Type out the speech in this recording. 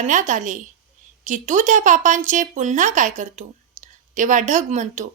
आले की तू त्या पापांचे पुन्हा काय करतो? तेव्हा ढग म्हणतो.